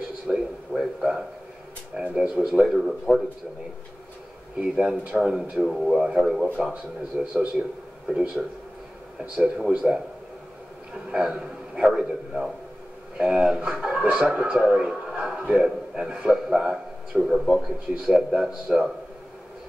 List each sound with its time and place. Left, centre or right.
0.3 s a sound: centre
2.0 s speech: centre
4.6 s speech: centre
5.3 s a man's voice: centre